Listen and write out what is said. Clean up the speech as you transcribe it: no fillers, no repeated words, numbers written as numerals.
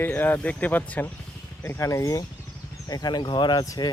দেখতে পাচ্ছেন এখানে ঘর আছে।